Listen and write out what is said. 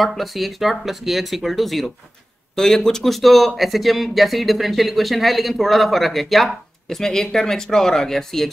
Plus cx dot plus kx equal to 0। तो ये कुछ कुछ तो SHM जैसे ही डिफरेंशियल इक्वेशन है, लेकिन थोड़ा सा फर्क है। क्या इसमें एक टर्म एक्स्ट्रा और आ गया cx।